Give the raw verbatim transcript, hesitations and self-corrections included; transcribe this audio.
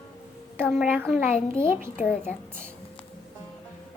তো আমরা এখন লাইন দিয়ে ভিতরে যাচ্ছি।